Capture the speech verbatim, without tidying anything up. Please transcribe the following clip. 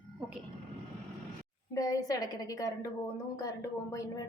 Okay guys, ഇടയ്ക്കിടയ്ക്ക് current പോകുന്നു. Current പോകുമ്പോൾ ഇൻവേർട്ടർ.